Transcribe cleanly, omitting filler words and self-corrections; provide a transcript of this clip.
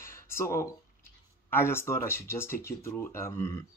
So I just thought I should just take you through.